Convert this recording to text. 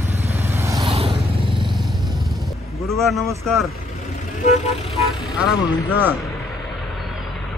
गुरुबा नमस्कार, आराम हुनुहुन्छ?